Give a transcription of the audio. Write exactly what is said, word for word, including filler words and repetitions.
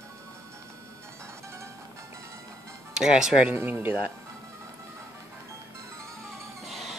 Okay, I swear I didn't mean to do that.